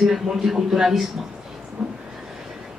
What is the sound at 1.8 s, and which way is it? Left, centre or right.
Speech, centre.